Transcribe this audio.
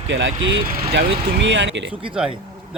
केला की ज्यावेळी तुम्ही आणि केले. चुकीचं आहे.